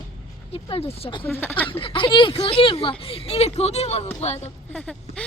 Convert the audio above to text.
이빨도 진짜 커져. 아니 왜 거기를 봐? 니 왜 거기 보는 거야?